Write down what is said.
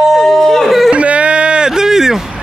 Ne, da vidimo.